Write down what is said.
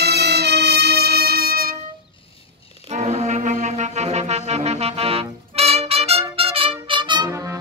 (no speech)